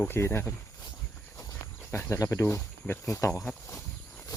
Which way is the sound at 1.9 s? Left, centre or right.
Left.